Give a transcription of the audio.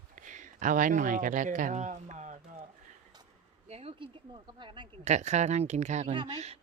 เอาไว้หน่อยกันแล้วกัน โอเคถ้ามาก็ เดี๋ยวก็กินหนวดก็พากันนั่งกิน ก็ข้านั่งกินข้าวกัน กินข้าวไหม